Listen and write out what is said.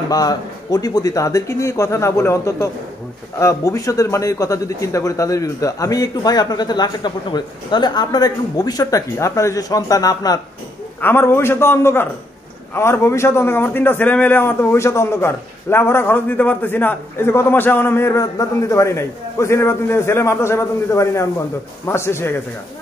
বা কোটিপতি তাদেরকে নিয়ে কথা না বলে অন্তত ভবিষ্যতের মানে কথা যদি চিন্তা করি তাদের বিরুদ্ধে। আমি একটু ভাই আপনার কাছে লাস্ট একটা প্রশ্ন করি, তাহলে আপনার একটু ভবিষ্যৎটা কি? আপনার এই যে সন্তান, আপনার আমার ভবিষ্যৎ অন্ধকার, আমার ভবিষ্যৎ অন্ধকার। আমার তিনটা ছেলে মেয়ে, আমার তো ভবিষ্যৎ অন্ধকার। লেখাপড়া খরচ দিতে পারতেছি না। এই যে গত মাসে আমার মেয়ের বেতন দিতে পারি নাই, ও ছেলের বেতন দিতে, ছেলে মাদ্রাসায় বেতন দিতে পারি না, এখন পর্যন্ত মাস শেষ হয়ে গেছে।